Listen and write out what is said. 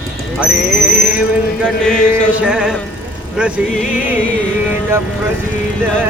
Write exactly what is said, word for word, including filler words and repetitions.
Hare Venkatesha ప్రసీద ప్రసీద.